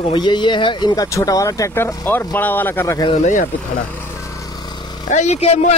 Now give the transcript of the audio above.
भैया ये है इनका छोटा वाला ट्रैक्टर और बड़ा वाला कर रखा है इन्होंने यहाँ पे खड़ा। ये क्या?